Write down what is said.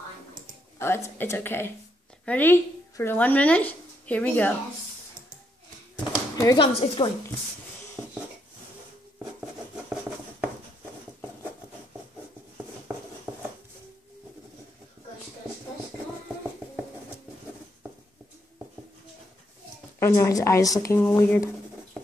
Oh, it's okay. Ready for the 1 minute? Here we go. Yes. Here it comes. It's going. Oh no, his eyes looking weird.